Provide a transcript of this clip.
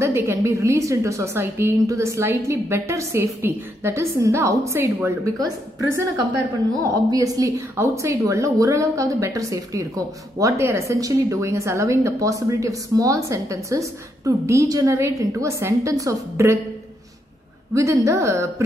That they can be released into society, into the slightly better safety that is in the outside world, because prison compare பண்ணுவோம், obviously outside worldல ஓரளவுக்காவது better safety இருக்கும். What they are essentially doing is allowing the possibility of small sentences to degenerate into a sentence of death within the